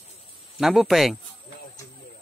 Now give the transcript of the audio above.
Nambu peng.